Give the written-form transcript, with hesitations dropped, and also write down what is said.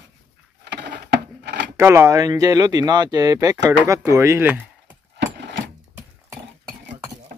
Có loại dây lúa thì nó chơi bé khởi đâu có tuổi liền.